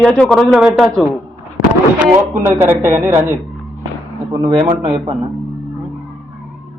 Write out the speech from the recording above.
తీయచ్చు, ఒక రోజులో పెట్టచ్చు. నీకు ఓపుకున్నది కరెక్టే కానీ రంజిత్, ఇప్పుడు నువ్వేమంటున్నావు చెప్పన్నా.